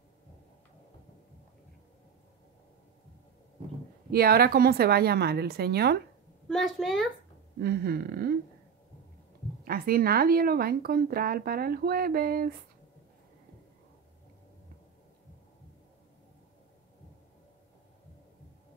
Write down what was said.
¿Y ahora cómo se va a llamar el señor? Marshmallow. Así nadie lo va a encontrar para el jueves.